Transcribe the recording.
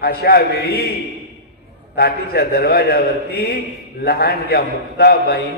अशा वेळी ताटीच्या दरवाजावरती लहानग्या मुक्ताबाईंनी.